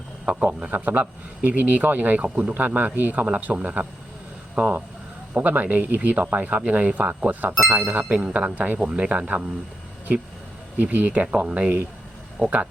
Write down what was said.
ต่อกล่องนะครับสำหรับ EP นี้ก็ยังไงขอบคุณทุกท่านมากที่เข้ามารับชมนะครับ ก็พบกันใหม่ใน EP ต่อไปครับ ยังไงฝากกด Subscribe นะครับ เป็นกำลังใจให้ผมในการทำคลิป EP แกะกล่องใน โอกาส